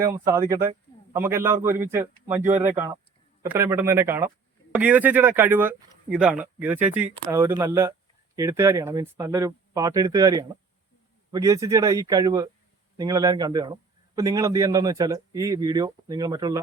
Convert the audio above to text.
സാധിക്കട്ടെ. നമുക്ക് എല്ലാവർക്കും ഒരുമിച്ച് മഞ്ജു വാര്യരെ കാണാം, എത്രയും പെട്ടെന്ന് തന്നെ കാണാം. ഗീത ചേച്ചിയുടെ കഴിവ് ഇതാണ്. ഗീത ചേച്ചി ഒരു നല്ല എഴുത്തുകാരിയാണ്, മീൻസ് നല്ലൊരു പാട്ടെഴുത്തുകാരിയാണ്. അപ്പൊ ഗീത ചേച്ചിയുടെ ഈ കഴിവ് നിങ്ങളെല്ലാവരും കണ്ടു കാണും. അപ്പൊ നിങ്ങൾ എന്ത് ചെയ്യേണ്ടതെന്ന് വെച്ചാൽ ഈ വീഡിയോ നിങ്ങൾ മറ്റുള്ള